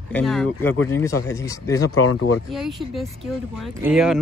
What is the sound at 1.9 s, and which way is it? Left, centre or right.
Speech, left.